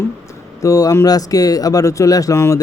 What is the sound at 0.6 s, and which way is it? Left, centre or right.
Speech, left.